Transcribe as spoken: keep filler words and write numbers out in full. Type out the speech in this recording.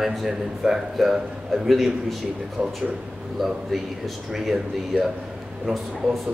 And in fact, uh, I really appreciate the culture, love the history and the uh, and also, also.